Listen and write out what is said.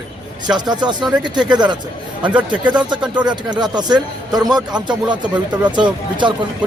शासनाचं असणार आहे की ठेकेदाराचं? आणि जर ठेकेदाराचं कंट्रोल या ठिकाणी राहत असेल तर मग आमच्या मुलांचं भवितव्याचा विचार कोणी?